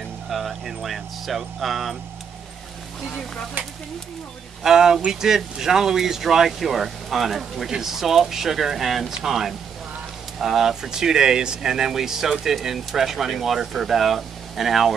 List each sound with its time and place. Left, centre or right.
0.3 s speech: centre
3.6 s speech: right
4.6 s speech: centre